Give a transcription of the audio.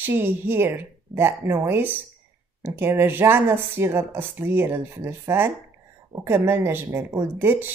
She hear that noise؟ Okay، رجعنا الصيغة الأصلية للفعل وكملنا جملة، نقول did.